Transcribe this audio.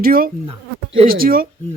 না। এসডিও? না।